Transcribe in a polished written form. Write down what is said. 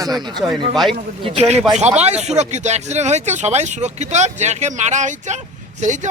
কিছু হয়নি, বাইক কিছু হয়নি, বাইক সবাই সুরক্ষিত। অ্যাক্সিডেন্ট হয়েছে, সবাই সুরক্ষিত। যাকে মারা হয়েছে সেই যে।